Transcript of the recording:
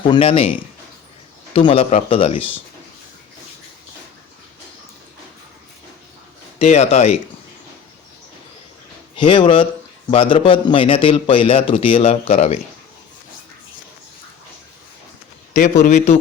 पुण्याने तू मला प्राप्त झालीस. ते आता ऐक. हे व्रत भाद्रपद महिन्यातील पहिल्या तृतीयेला करावे. ते पूर्वी तू.